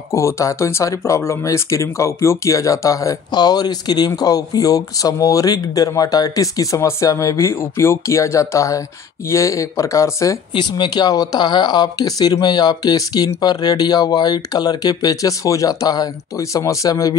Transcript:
आपको होता है, तो इन सारी प्रॉब्लम में इस क्रीम का उपयोग किया जाता है। और इस क्रीम का उपयोग सेबोरिक डर्माटाइटिस की समस्या में भी उपयोग किया जाता है। ये एक प्रकार से इसमें क्या होता है, आपके सिर में या आपके स्किन पर रेड या वाइट कलर के पैचेस हो जाता है, तो इस समस्या में भी।